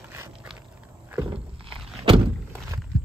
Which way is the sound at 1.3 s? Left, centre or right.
Centre.